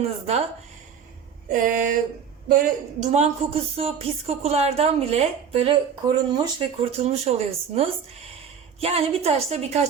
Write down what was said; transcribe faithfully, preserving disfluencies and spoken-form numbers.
E, böyle duman kokusu, pis kokulardan bile böyle korunmuş ve kurtulmuş oluyorsunuz. Yani bir taşla birkaç